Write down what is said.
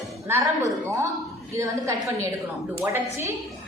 நரம்பு இருக்கும். இதை வந்து கட் பண்ணி எடுக்கணும். இப்படி உடச்சி.